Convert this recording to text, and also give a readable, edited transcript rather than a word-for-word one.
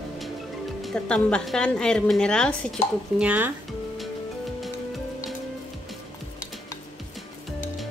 Kita tambahkan air mineral secukupnya.